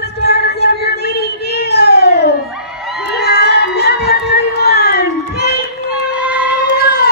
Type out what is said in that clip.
Starters of your Lady Gaels. We have number 31, Peyton.